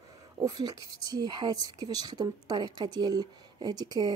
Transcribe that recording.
وفي الكفتيحات كيفاش خدمت الطريقة ديال هذيك.